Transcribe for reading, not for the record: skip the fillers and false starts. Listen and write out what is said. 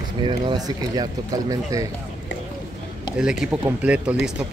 Pues miren, ahora sí que ya totalmente el equipo completo, listo.